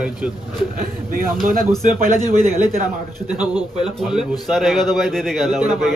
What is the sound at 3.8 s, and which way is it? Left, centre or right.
A man's voice, centre.